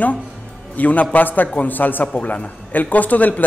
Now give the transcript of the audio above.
Y una pasta con salsa poblana. El costo del